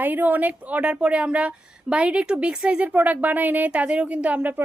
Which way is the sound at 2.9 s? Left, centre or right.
Right.